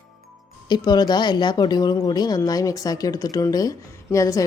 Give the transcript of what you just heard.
ഇപ്പോൾ ഇതാ എല്ലാ പൊടികളും കൂടി നന്നായി മിക്സാക്കി എടുത്തിട്ടുണ്ട്. ഇനി അത്.